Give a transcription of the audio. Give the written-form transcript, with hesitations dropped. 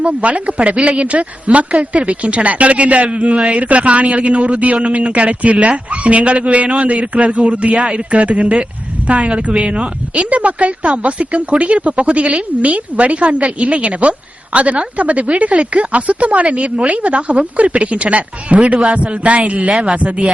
வழங்கப்படவில்லை என்று மக்கள் தெரிவிக்கின்றனர். எங்களுக்கு இந்த இருக்கிற காணிகளுக்கு இன்னும் உறுதி ஒன்றும் இன்னும் கிடைச்சில்ல. இனி எங்களுக்கு வேணும் இந்த இருக்கிறதுக்கு உறுதியா இருக்கிறதுக்கு தான் எங்களுக்கு வேணும். இந்த மக்கள் தாம் வசிக்கும் குடியிருப்பு பகுதிகளில் நீர் வடிகான்கள் இல்லை எனவும் அதனால் தமது வீடுகளுக்கு அசுத்தமான நீர் நுழைவதாகவும் குறிப்பிடுகின்றனர். வீடு வாசல் தான் இல்ல, வசதியா.